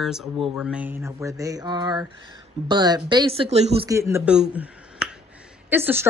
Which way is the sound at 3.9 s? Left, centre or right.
Centre.